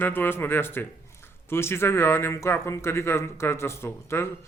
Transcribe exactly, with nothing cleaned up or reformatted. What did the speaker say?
तुळसमध्ये असते. तुळशीचा विवाह नेमकं आपण कधी कर करत असतो तर?